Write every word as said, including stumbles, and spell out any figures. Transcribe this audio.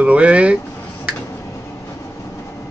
Away.